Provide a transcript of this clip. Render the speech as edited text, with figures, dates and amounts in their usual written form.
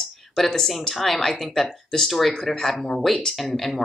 But at the same time, I think that the story could have had more weight and more.